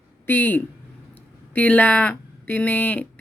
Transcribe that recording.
ती, तिला, तिने.